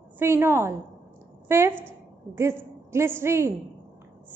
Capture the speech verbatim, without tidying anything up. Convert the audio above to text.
Phenol. Fifth, glycerine.